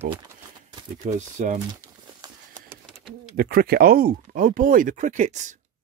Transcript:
Because the cricket, oh boy, the crickets.